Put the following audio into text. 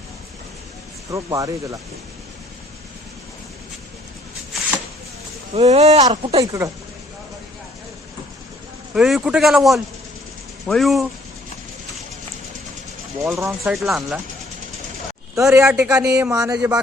Stroke भारी आहे त्याला. ए अरे, कुठं इकडं? ए, कुठे गेला ball? Mayu, ball wrong साईडला आणला. तर या ठिकाणी मानाजी.